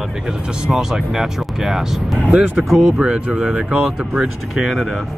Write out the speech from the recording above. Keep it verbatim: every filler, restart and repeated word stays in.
Because it just smells like natural gas. There's the cool bridge over there. They call it the Bridge to Canada.